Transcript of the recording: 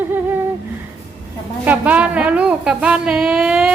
กลับบ้านแล้วลูกกลับบ้านแล้